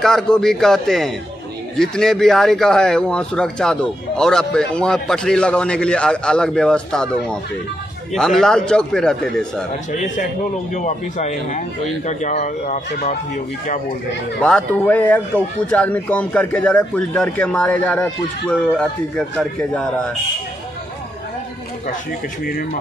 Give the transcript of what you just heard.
सरकार को भी कहते हैं जितने बिहारी का है वहाँ सुरक्षा दो और वहाँ पटरी लगाने के लिए अलग व्यवस्था दो। वहाँ पे हम लाल चौक पे रहते थे सर। अच्छा, ये सैकड़ों लोग जो वापस आए हैं तो इनका क्या आपसे बात हुई होगी, क्या बोल रहे हैं? बात वही है कि कुछ आदमी काम करके जा रहा है, कुछ डर के मारे जा रहा है, कुछ अति करके जा रहा है। कश्मीर में।